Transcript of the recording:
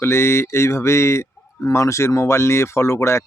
বলে এইভাবে মানুষের মোবাইল নিয়ে ফলো করা।